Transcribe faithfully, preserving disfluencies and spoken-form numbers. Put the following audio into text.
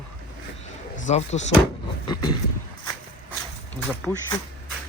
З автосалону. Запущу.